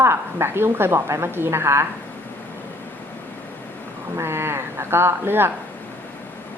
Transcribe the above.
แบบที่อุ้มเคยบอกไปเมื่อกี้นะคะ เข้ามาแล้วก็เลือก